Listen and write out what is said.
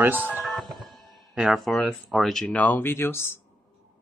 Air Force original videos.